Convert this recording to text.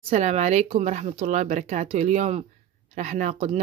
السلام عليكم ورحمة الله وبركاته. اليوم راح ناخد.